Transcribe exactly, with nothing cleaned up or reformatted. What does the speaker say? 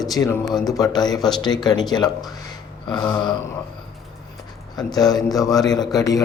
வச்சு நம்ம வந்து பட்டாயை ஃபஸ்ட்டே கணிக்கலாம். அந்த இந்த மாதிரி ரெக்கடிகள்.